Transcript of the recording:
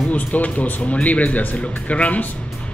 Gusto, todos somos libres de hacer lo que queramos.